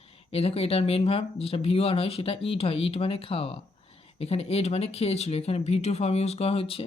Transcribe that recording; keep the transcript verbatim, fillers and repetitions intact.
এ দেখো, এটার main verb যেটা ভি ওয়ান হয়, সেটা ইট হয়। ইট মানে খাওয়া। এখানে এট মানে খেয়েছিল। এখানে V two form use করা হচ্ছে।